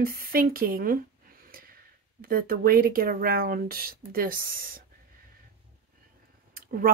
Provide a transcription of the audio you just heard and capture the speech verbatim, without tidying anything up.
I'm thinking that the way to get around this